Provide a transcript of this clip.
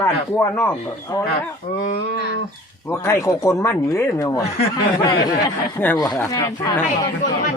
ล้านกว่าเนาะเอาแล้ว เออ ว่าใครก็คนมันอยู่เด้แม่ว่า แม่ว่า แม่นค่ะ ให้กันคนมัน